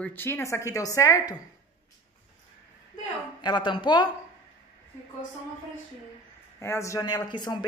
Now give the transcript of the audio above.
Cortina, essa aqui deu certo? Deu. Ela tampou? Ficou só uma frestinha. É, as janelas aqui são bem